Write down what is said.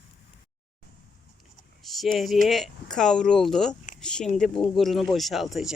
Şehriye kavruldu. Şimdi bulgurunu boşaltacağım.